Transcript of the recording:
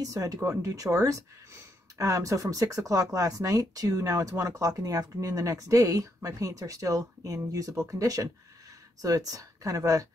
So I had to go out and do chores. So from 6 o'clock last night to now it's 1 o'clock in the afternoon the next day, my paints are still in usable condition. So it's kind of a